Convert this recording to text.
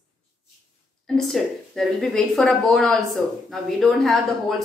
Understood? There will be weight for a bone also. Now we don't have the holes.